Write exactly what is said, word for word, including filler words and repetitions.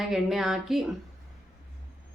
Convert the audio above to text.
ಎಣ್ಣೆ ಹಾಕಿ.